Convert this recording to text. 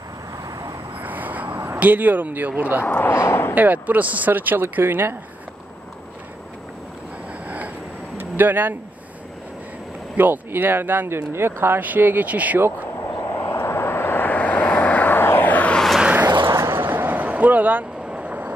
Geliyorum diyor burada. Evet, burası Sarıçalı köyüne dönen yol. İleriden dönülüyor. Karşıya geçiş yok. Buradan